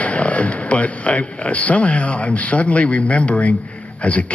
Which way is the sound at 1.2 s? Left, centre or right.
Left.